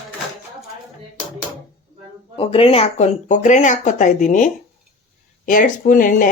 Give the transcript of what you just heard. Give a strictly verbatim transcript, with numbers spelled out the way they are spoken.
ಒಗ್ಗರಣೆ ಹಾಕೊಂಡು ಒಗ್ಗರಣೆ ಹಾಕ್ಕೋತಾ ಇದ್ದೀನಿ. ಎರಡು ಸ್ಪೂನ್ ಎಣ್ಣೆ.